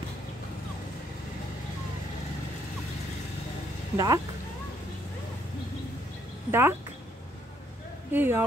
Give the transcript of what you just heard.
Duck? Duck? Hey.